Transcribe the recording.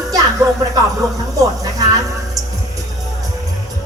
อย่างองค์ประกอบรวมทั้งหมดนะคะ